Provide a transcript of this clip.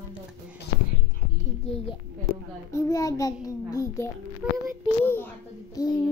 Gigi. Pero What about B?